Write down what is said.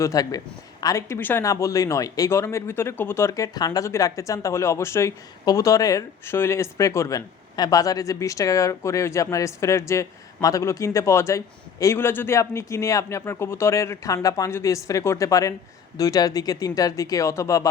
থাকবে। আরেকটি বিষয় না বললেই নয়, এই গরমের ভিতরে কবুতরকে ঠান্ডা যদি রাখতে চান তাহলে অবশ্যই কবুতরের শরীরে স্প্রে করবেন। হ্যাঁ, বাজারে যে 20 টাকা করে ওই যে আপনার স্প্রের যে মাথাগুলো কিনতে পাওয়া যায়, এইগুলো যদি আপনি কিনে আপনি আপনার কবুতরের ঠান্ডা পানি যদি স্প্রে করতে পারেন 2টার দিকে, 3টার দিকে অথবা।